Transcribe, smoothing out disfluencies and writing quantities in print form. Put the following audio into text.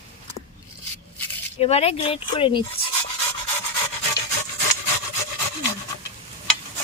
এবারে গ্রেট করে নিচ্ছি।